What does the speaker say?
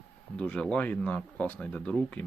Дуже лагідна, класно йде до рук. І